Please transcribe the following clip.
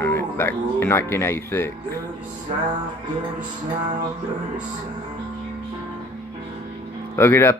Back in 1986. Look it up.